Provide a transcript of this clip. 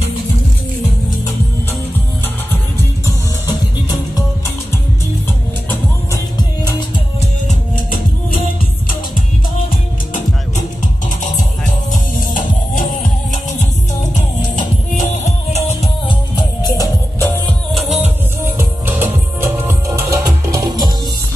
काय बोलतो?